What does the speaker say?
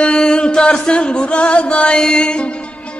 Tarsın buradayım.